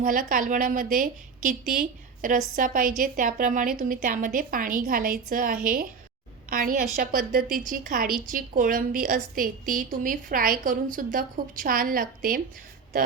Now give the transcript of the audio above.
तुम्हाला कालवणामध्ये किती रस्सा पाहिजे त्याप्रमाणे तुम्ही त्यामध्ये पाणी घालायचं आहे. आणि अशा पद्धतीची खाडीची कोळंबी असते ती तुम्ही फ्राय करूनसुद्धा खूप छान लागते. तर.